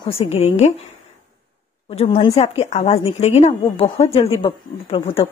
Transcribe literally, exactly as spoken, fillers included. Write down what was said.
से गिरेंगे, वो जो मन से आपकी आवाज निकलेगी ना, वो बहुत जल्दी प्रभु तक।